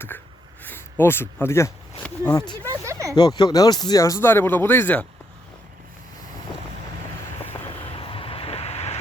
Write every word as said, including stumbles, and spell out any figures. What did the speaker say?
Olsun. Hadi gel. Anlat. Girmez değil mi? Yok yok, ne hırsızı ya? Hırsız da burada. Buradayız ya.